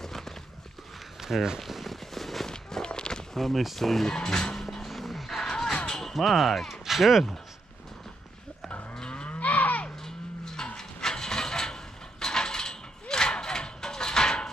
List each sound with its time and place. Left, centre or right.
0.0 s a sound: centre
1.2 s speech: centre
1.7 s a sound: centre
2.5 s walk: centre
3.3 s speech: centre
4.6 s music: centre
5.4 s a sound: centre
6.1 s speech: centre
8.9 s moo: left
9.3 s cattle: left
9.8 s cattle: centre
10.8 s mechanisms: centre
13.1 s a sound: centre